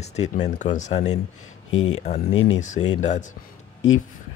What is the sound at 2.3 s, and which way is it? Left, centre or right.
Speech, left.